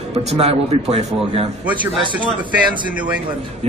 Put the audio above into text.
But tonight we'll be playful again. What's your message for the fans in New England?